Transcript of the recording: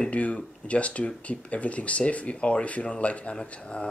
Do just to keep everything safe, or if you don't like Amex.